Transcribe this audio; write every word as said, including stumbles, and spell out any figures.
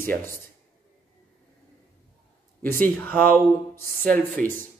You see how selfish.